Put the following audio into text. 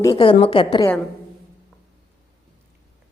ഒക്കെ നമുക്ക് എത്രയാണ്?